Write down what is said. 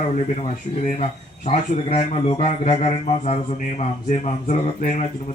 వల్లభే నమః అశ్వతే నమః శాశ్వతగ్రహాయ నమః లోకానుగ్రహకార నమః సారస్వనే నమః హంసే నమః హంసలోకత్రే నమః.